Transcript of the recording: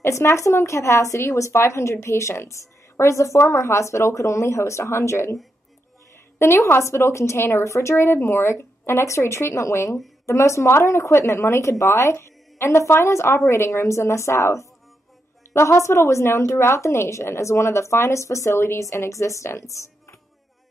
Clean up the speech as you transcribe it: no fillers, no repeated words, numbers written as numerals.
Its maximum capacity was 500 patients, whereas the former hospital could only host 100. The new hospital contained a refrigerated morgue, an X-ray treatment wing, the most modern equipment money could buy, and the finest operating rooms in the South. The hospital was known throughout the nation as one of the finest facilities in existence.